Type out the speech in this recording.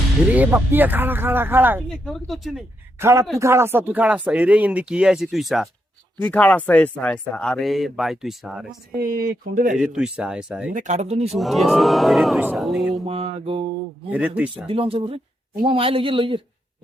রে বাপিয়া, খাড়া খাড়া খাড়া খাড়া, তুই খাড়াসা, তুই খাড়াসা। এরে ইন্দি কি আছে? তুই সা, তুই খাড়াসা, এসা এসা। আরে ভাই, তুই সা রে। এরে তুই সা, এসা। এরে কাটা তো নি সৌটি আছে। এরে তুই সা। ও মা গো! এরে তুই সা। দিল অংশ রে। ও মা, মাই লইয়ে লইয়ে।